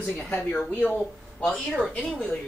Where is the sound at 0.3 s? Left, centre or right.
Left.